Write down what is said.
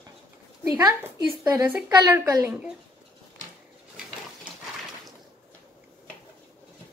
देखा, इस तरह से कलर कर लेंगे।